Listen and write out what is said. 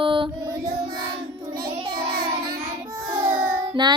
விழுமம் துடைத்தவர் நட்பு.